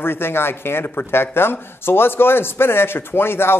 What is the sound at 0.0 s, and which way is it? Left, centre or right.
A man's voice, left.